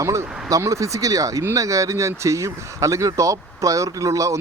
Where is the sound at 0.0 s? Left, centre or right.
Right.